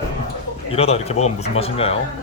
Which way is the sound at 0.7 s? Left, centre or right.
Centre.